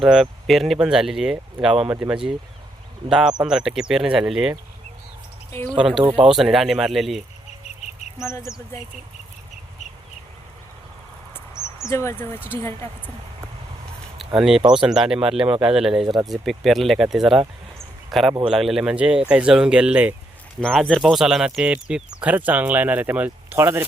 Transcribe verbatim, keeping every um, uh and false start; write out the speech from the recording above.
तर पेरणी पण झालेली आहे गावामध्ये, माझी दहा पंधरा टक्के पेरणी झालेली आहे, परंतु पावसाने दांडे मारलेली आहे. मला जवळ जायचंय, जवळ जवळच्या ठिकाणी टाकायचं. आणि पावसाने दांडे मारल्यामुळे काय झालेलं आहे, जरा जे पीक पेरलेलं आहे का ते जरा खराब होऊ लागलेलं आहे, म्हणजे काही जळून गेलेलं आहे ना. आज जर पाऊस आला ना ते पीक खरंच चांगलं येणार आहे, त्यामुळे थोडा तरी.